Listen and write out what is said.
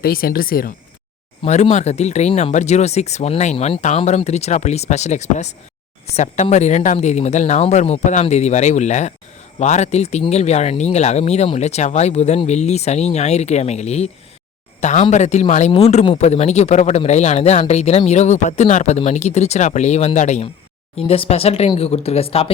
சென்று சேரும். மறுமார்க்கத்தில் train number 06191 Tambaram Tiruchirappalli special express September 2ஆம் தேதி முதல் நவம்பர் 30ஆம் தேதி வரை உள்ள வாரத்தில் திங்கள், வியாழன் நீங்களாக மீதமுள்ள செவ்வாய், புதன், வெள்ளி, சனி, ஞாயிற்றுக்கிழமைகளில் தாம்பரத்தில் மாலை 3:30 மணிக்கு புறப்படும் ரயிலானது அன்றைய தினம் இரவு 10:40 மணிக்கு திருச்சிராப்பள்ளியை வந்தடையும். இந்த ஸ்பெஷல் ட்ரெயினுக்கு கொடுத்துருக்க ஸ்டாப்பிங்.